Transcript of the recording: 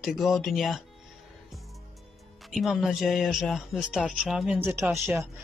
Tygodnie. I mam nadzieję, że wystarczy. A w międzyczasie